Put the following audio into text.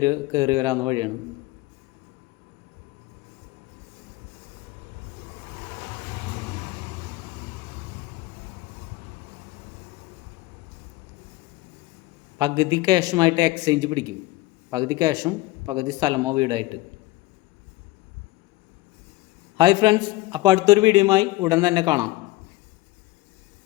കയറി വരാവുന്ന വഴിയാണ്. പകുതി ക്യാഷുമായിട്ട് എക്സ്ചേഞ്ച് പിടിക്കും. പകുതി ക്യാഷും പകുതി സ്ഥലമോ വീടായിട്ട്. ഹായ് ഫ്രണ്ട്സ്, അപ്പോൾ അടുത്തൊരു വീഡിയോയുമായി ഉടൻ തന്നെ കാണാം.